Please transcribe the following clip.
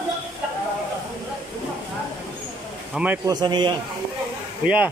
Mamay po sa niya. Kuya.